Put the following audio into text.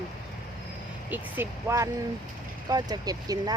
อีก 10 วันก็จะเก็บกินได้